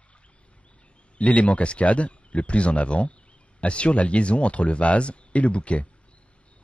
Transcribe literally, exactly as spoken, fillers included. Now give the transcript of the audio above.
L'élément cascade, le plus en avant, assure la liaison entre le vase et le bouquet.